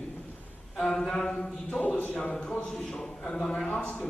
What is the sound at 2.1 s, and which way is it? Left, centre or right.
Speech, centre.